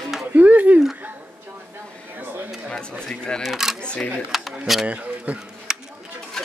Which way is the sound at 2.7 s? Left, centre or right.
Left.